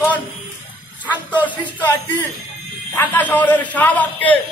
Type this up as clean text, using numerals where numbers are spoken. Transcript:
শান্ত শিষ্ট একটি ঢাকা শহরের শাহবাগকে।